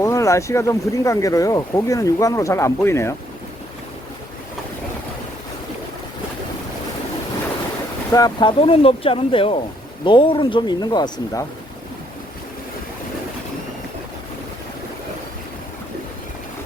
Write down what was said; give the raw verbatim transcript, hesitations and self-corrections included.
오늘 날씨가 좀 흐린 관계로요, 고기는 육안으로 잘 안 보이네요. 자, 파도는 높지 않은데요, 노을은 좀 있는 것 같습니다.